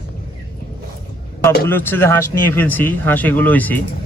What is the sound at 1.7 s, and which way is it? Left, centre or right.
Speech, centre.